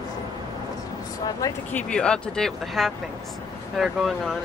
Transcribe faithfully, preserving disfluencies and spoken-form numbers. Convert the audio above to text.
So I'd like to keep you up to date with the happenings that are going on.